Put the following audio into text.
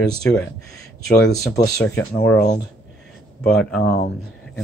Is to it. It's really the simplest circuit in the world, but in